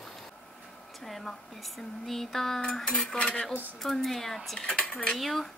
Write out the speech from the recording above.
잘 먹겠습니다. 이거를 오픈해야지. 왜요?